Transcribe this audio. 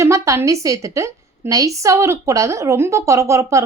கொஞ்சமாக தண்ணி சேர்த்துட்டு நைஸாகவும் இருக்கக்கூடாது, ரொம்ப கொரகொரப்பாக.